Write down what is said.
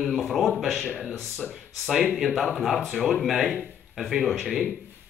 المفروض باش الصيد ينطلق نهار 9 ماي 2020.